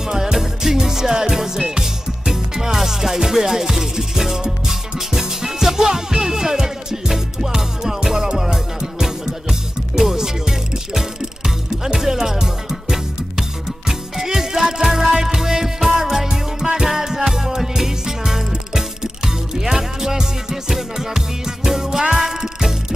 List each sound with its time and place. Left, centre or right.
0.1 s music: centre